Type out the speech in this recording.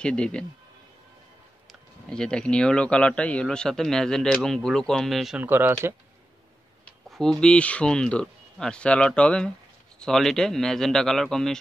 দেবেন। এই যে দেখেন ইয়েলো কালারটা, ইয়েলোর সাথে ম্যাজেন্ডা এবং ব্লু কম্বিনেশন করা আছে, খুবই সুন্দর। আর স্যালোয়ারটা হবে সলিডে magenta colour combination.